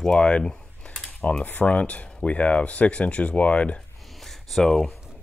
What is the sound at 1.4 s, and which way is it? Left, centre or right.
Speech, left.